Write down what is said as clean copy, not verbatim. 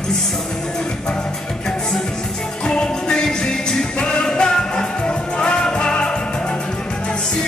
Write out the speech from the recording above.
Como tem gente bamba.